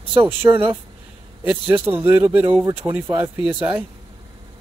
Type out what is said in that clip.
So sure enough, it's just a little bit over 25 PSI.